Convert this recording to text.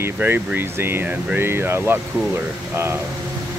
Very breezy and a lot cooler.